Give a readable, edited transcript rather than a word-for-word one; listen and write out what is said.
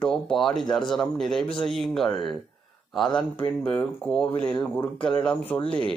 பாடி தரிசனம் நிறைவு செய்யுங்கள். அதன் பின்பு கோவிலில் குருக்களிடம் சொல்லி.